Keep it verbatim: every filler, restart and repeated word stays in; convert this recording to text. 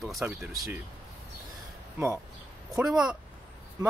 とか錆びてるし、まあこれは。